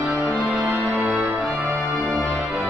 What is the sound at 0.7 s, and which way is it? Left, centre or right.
Music, right.